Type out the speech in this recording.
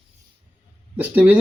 Next.